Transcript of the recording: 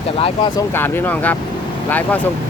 จะหลายก็สงกรานต์พี่น้องครับหลายก็สง